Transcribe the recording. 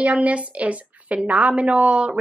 On this is phenomenal.